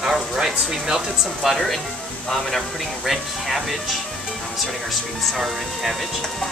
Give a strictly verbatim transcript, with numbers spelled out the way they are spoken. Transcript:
All right, so we melted some butter and, um, and are putting red cabbage. I'm starting our sweet and sour red cabbage.